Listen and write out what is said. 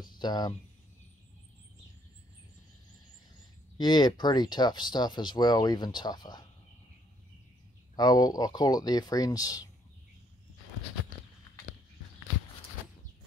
Yeah, pretty tough stuff as well, even tougher. I'll call it there, friends.